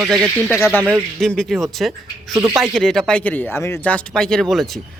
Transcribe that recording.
জায়গায় 3 টাকা দামে ডিম বিক্রি হচ্ছে, শুধু পাইকারি, এটা পাইকারি, আমি জাস্ট পাইকারি বলেছি।